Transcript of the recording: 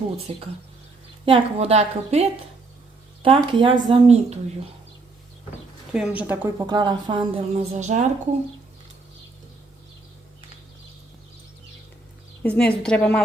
Буцика. Як вода кипить, так я замітую. Тут я вже такий поклала фандел на зажарку. І знизу треба мало.